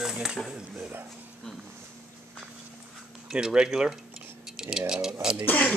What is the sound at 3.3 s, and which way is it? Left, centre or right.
Speech, centre.